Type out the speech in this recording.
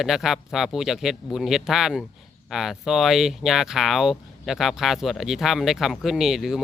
นะครับ ถ้าผู้อยากเฮ็ดบุญเฮ็ดทาน ซอยย่าขาวนะครับ ค่าสวดอภิธรรมในค่ำคืนนี้หรือ